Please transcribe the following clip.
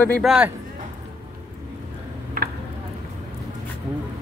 With me, bro.